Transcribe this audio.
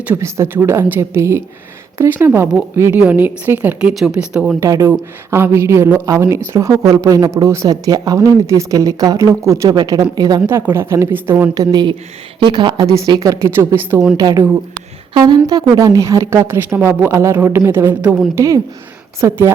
చూపిస్తా చూడు అని చెప్పి కృష్ణబాబు వీడియోని శ్రీకర్కి చూపిస్తూ ఉంటాడు. ఆ వీడియోలో అవని స్పృహ కోల్పోయినప్పుడు సత్య అవనిని తీసుకెళ్లి కారులో కూర్చోబెట్టడం ఇదంతా కూడా కనిపిస్తూ ఉంటుంది. ఇక అది శ్రీకర్కి చూపిస్తూ ఉంటాడు. అదంతా కూడా నిహారిక కృష్ణబాబు అలా రోడ్డు మీద వెళ్తూ ఉంటే సత్య